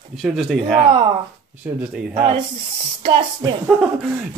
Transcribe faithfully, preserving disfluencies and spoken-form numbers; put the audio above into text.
You should have just ate half. Oh. You should have just ate half. Oh, this is disgusting.